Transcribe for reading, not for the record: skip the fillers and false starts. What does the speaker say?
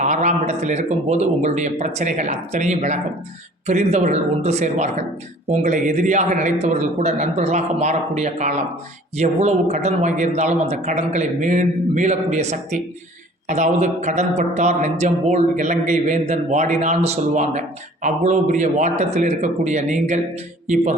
ஆறாம் இடத்தில் இருக்கும்போது உங்களுடைய பிரச்சனைகள் அத்தனையும் விலகும். பிரிந்தவர்கள் ஒன்று சேர்வார்கள். உங்களை எதிரியாக நினைத்தவர்கள் கூட நண்பர்களாக மாறக்கூடிய காலம். எவ்வளவு கடன் வாங்கியிருந்தாலும் அந்த கடன்களை மீளக்கூடிய சக்தி. அதாவது கடன்பட்டார் நெஞ்சம் போல் இலங்கை வேந்தன் வாடினான்னு சொல்லுவாங்க. அவ்வளோ பெரிய வாட்டத்தில் இருக்கக்கூடிய நீங்கள் இப்போ.